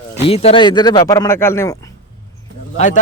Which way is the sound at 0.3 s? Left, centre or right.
Left.